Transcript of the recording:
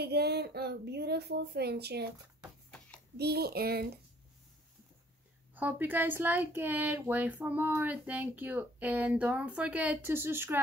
Began a beautiful friendship. The end. Hope you guys like it. Wait for more. Thank you. And don't forget to subscribe.